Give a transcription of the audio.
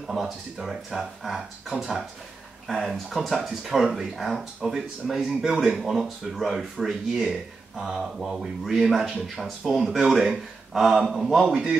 I'm Artistic Director at Contakt, and Contakt is currently out of its amazing building on Oxford Road for a year while we reimagine and transform the building. And while we do